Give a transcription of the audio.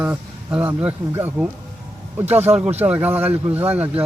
আর আমরা খুব খুব অত্যাচার করছে, গালাগালি করছে।